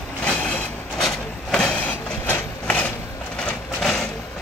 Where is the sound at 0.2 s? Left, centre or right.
Left.